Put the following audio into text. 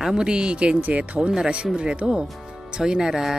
아무리 이게 이제 더운 나라 식물이라도 저희 나라